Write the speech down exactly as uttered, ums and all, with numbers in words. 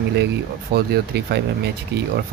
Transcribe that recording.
मिलेगी four zero three five M A H की और।